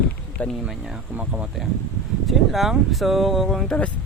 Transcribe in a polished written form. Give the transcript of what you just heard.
Taniman niya, kumakamote yan. So yun lang. So kung interest,